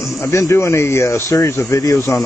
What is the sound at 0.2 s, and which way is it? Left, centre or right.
Speech, left.